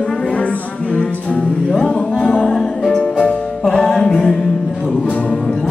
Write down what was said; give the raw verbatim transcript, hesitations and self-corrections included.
Caress me to your heart. I'm in the world.